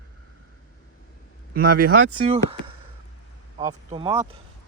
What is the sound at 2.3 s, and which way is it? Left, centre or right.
Chop, centre.